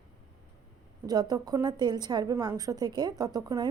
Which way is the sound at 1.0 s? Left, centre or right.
Centre.